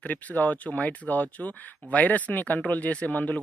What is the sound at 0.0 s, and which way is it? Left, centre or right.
Speech, left.